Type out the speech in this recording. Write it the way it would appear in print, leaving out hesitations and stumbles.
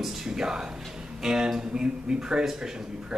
To God. And we pray as Christians, we pray.